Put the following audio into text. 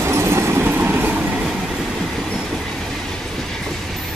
(no speech)